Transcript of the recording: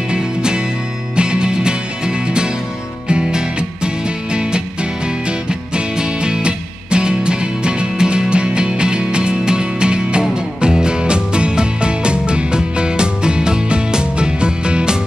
(no speech)